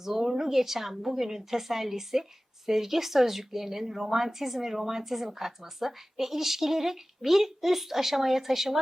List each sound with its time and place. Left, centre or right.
0.0 s speech: centre